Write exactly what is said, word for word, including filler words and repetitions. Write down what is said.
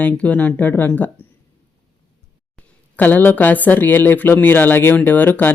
Thank you అని అంటాడు రంగా. కలలో కాదు సార్, రియల్ లైఫ్లో మీరు అలాగే ఉండేవారు. కానీ.